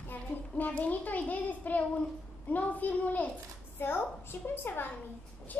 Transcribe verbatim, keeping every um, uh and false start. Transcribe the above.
Mi-a venit o idee despre un nou filmuleț. Zău? Și cum se va numi? Ce?